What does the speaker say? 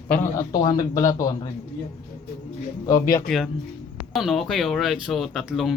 Parang 200 pala, 200. Oh, biyak yan. No, okay, alright. So, tatlong